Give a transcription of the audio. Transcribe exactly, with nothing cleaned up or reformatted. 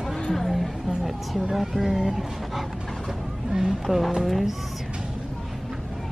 I got two leopard and bows.